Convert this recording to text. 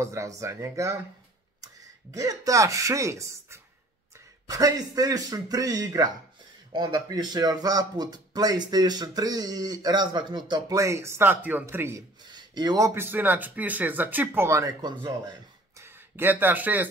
Pozdrav za njega. GTA 6. PlayStation 3 igra. Onda piše još dva put PlayStation 3 i razmaknuto PlayStation 3. I u opisu inače piše za čipovane konzole. GTA 6.